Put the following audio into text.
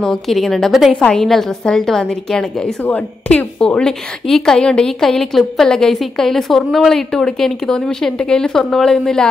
നോക്കിയിരിക്കുന്നുണ്ട്. അപ്പോൾ ഈ final result വന്നിരിക്കുകയാണ് ഗൈസ്. അടിപൊളി. ഈ കൈ ഉണ്ട്, ഈ കയ്യിൽ ക്ലിപ്പല്ല ഗൈസ്, ഈ കയ്യിൽ സ്വർണ്ണവള ഇട്ട് കൊടുക്കുക എനിക്ക് തോന്നി. പക്ഷേ എന്റെ കയ്യിൽ സ്വർണ്ണവളയൊന്നുമില്ല.